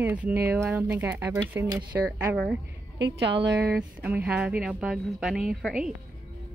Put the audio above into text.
Is new. I don't think I ever seen this shirt ever. $8, and we have, you know, Bugs Bunny for $8.